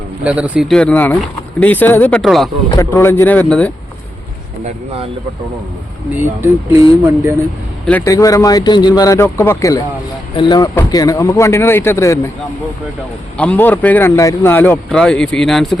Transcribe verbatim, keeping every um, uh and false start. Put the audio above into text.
Leather seat വരുന്നതാണ്. Diesel, ഇത് പെട്രോളാ? Petrol എഞ്ചിനാണ് വരുന്നത്. രണ്ടായിരത്തി നാലില് പെട്രോളും ഉള്ളൂ. നീറ്റ് ക്ലീൻ വണ്ടിയാണ്. ഇലക്ട്രിക് പരമായിട്ടും എഞ്ചിൻ പരമായിട്ടും ഒക്കെ പക്കല്ലേ? എല്ലാം പക്കയാണ്. നമുക്ക് വണ്ടീന്റെ റേറ്റ് എത്ര വരുന്നത്? ഇത് അമ്പത് റുപ്യ ഇട്ടാ കൊടുക്കും. അമ്പത് റുപ്യക്ക് രണ്ടായിരത്തി നാല് ഒപ്ട്ര ഫിനാൻസ്.